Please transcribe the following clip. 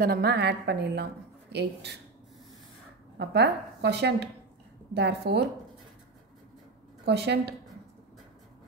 நம்ம ஆட் பண்ணிடலாம் 8. அப்போ quotient, therefore quotient.